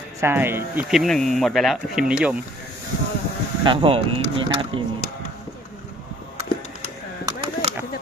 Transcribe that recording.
ใช่ อีกพิมพ์หนึ่งหมดไปแล้ว พิมพ์นิยม อ๋อเหรอคะ ครับผมมีห้าพิมพ์ ไม่ไม่ฉันจะ